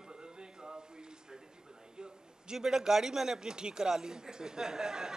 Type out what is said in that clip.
बदलने का कोई स्ट्रेटजी बनाई है आपने? जी बेटा, गाड़ी मैंने अपनी ठीक करा ली।